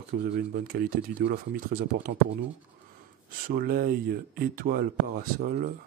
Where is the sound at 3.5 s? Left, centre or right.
Right.